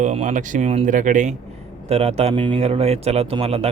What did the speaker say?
महालक्ष्मी मंदिराकडे. तर आता आम्ही निघालेलो आहे. चला तुम्हाला.